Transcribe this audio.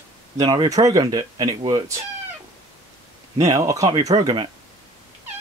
Then I reprogrammed it and it worked. Now I can't reprogram it.